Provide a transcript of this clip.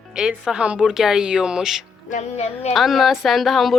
Elsa hamburger yiyormuş. Yam yam yam. Anna, sen de hamburger.